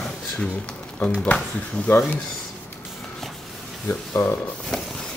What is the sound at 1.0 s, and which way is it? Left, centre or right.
Speech, centre.